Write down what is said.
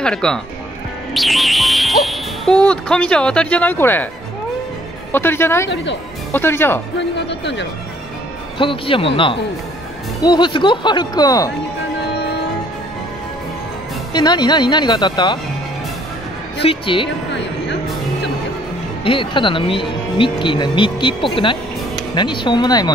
はるくん。おお、紙じゃ当たりじゃないこれ。当たりじゃない？当たりだ。当たりじゃ。何が当たったんじゃろ。はがきじゃもんな。おお、すごい、はるくん。何かな。え、何が当たった？スイッチ？え、ただのミッキーっぽくない？何しょうもないもん。